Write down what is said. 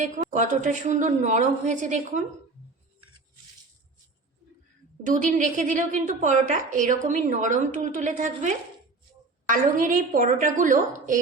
দেখুন কতটা সুন্দর নরম হয়েছে। দেখুন, দুদিন রেখে দিলেও কিন্তু পরোটা এরকমই নরম তুলতুলে থাকবে। পালংয়ের এই পরোটাগুলো এই